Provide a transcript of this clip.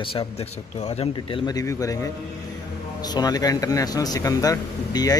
जैसे आप देख सकते हो, आज हम डिटेल में रिव्यू करेंगे सोनालिका international Sikandar DI।